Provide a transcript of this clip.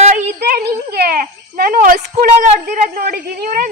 ಇದೆ ನಿಂಗೆ. ನಾನು ಸ್ಕೂಲಲ್ಲಿ ಹೊಡೆದಿರೋದು ನೋಡಿದೀನಿ, ಇವ್ರೇ.